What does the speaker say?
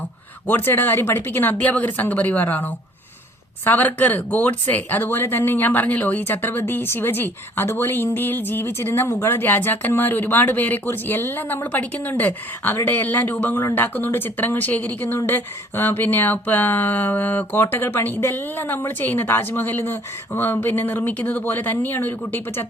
ഗോഡ്സെയുടെ കാര്യം പഠിപ്പിക്കുന്ന അധ്യാപകർ സംഘപരിവാറാണോ? സവർക്കർ, ഗോഡ്സെ, അതുപോലെ തന്നെ ഞാൻ പറഞ്ഞല്ലോ ഈ ഛത്രപതി ശിവജി, അതുപോലെ ഇന്ത്യയിൽ ജീവിച്ചിരുന്ന മുഗൾ രാജാക്കന്മാർ ഒരുപാട് പേരെ കുറിച്ച് എല്ലാം നമ്മൾ പഠിക്കുന്നുണ്ട്. അവരുടെ എല്ലാം രൂപങ്ങൾ ഉണ്ടാക്കുന്നുണ്ട്, ചിത്രങ്ങൾ ശേഖരിക്കുന്നുണ്ട്, പിന്നെ കോട്ടകൾ പണി, ഇതെല്ലാം നമ്മൾ ചെയ്യുന്ന താജ്മഹൽ പിന്നെ നിർമ്മിക്കുന്നത് പോലെ തന്നെയാണ് ഒരു കുട്ടി ഇപ്പൊ.